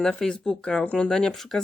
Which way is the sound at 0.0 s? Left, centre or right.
Centre.